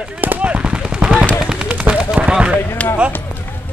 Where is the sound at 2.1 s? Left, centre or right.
Right.